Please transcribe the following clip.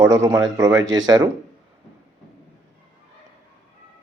Powder room అనేది provide చేశారు.